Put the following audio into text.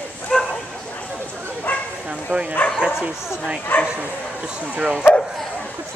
I'm going to Betsy's tonight to do some drills.